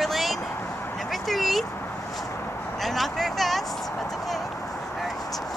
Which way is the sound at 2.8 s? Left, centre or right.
Centre.